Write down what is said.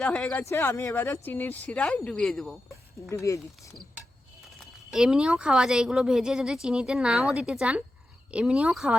হয়ে গেছে, আমি এবারে চিনির শিরায় ডুবিয়ে দেবো, ডুবিয়ে দিচ্ছি। এমনিও খাওয়া যায় এগুলো ভেজে, যদি চিনিতে নাও দিতে চান এমনিও খাওয়া।